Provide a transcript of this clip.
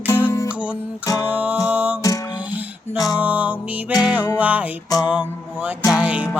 คึกคุณคอง น้องมีแวววายปองหัวใจ